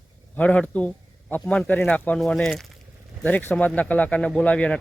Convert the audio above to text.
હળહળતું અપમાન કરી નાખવાનું અને દરેક સમાજના કલાકારને બોલાવી અને.